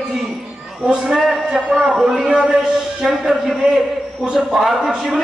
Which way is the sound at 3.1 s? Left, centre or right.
Centre.